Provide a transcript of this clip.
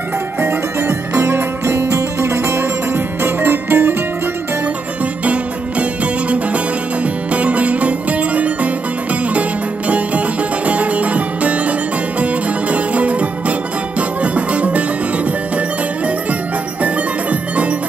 (no speech)